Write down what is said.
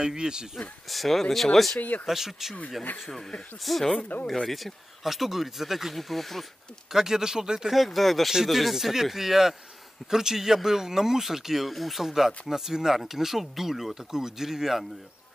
Вещи, все. Все, Да не, нам началось? еще ехать. Да шучу я, ну что вы. Все, говорите. А что говорить, задайте глупый вопрос. Как я дошел до этого? Как, да, дошли до жизни 14 лет такой? я... Короче, я был на мусорке у солдат, на свинарнике, нашел дулю вот такую вот деревянную.